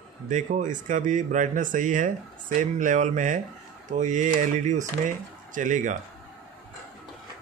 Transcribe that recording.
देखो इसका भी ब्राइटनेस सही है, सेम लेवल में है, तो ये एलईडी उसमें चलेगा।